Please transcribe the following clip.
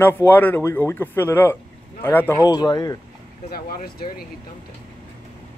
Enough water that we could fill it up. No, I got the hose right here. Because that water's dirty, he dumped it.